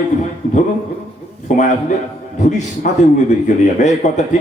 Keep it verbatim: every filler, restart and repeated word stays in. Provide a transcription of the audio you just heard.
ধরুন, সময় আসলে ধুলির সাথে উড়ে বেরিয়ে চলে যাবে। এই কথা ঠিক।